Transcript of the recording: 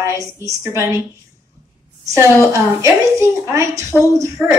Easter Bunny. So everything I told her.